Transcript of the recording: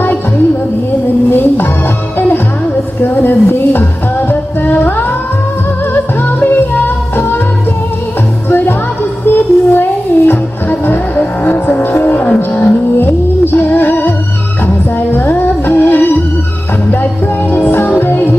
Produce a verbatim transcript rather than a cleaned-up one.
I dream of him and me, and how it's gonna be. Other fellas call me up for a date, but I just sit and wait. I'd rather concentrate on Johnny Angel, 'cause I love him, and I pray that someday.